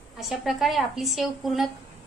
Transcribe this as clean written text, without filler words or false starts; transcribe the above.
अशा प्रकारे आपली शेव पूर्ण.